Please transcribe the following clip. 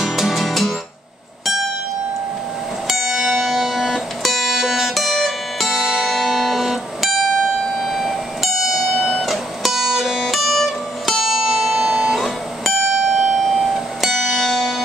(no speech)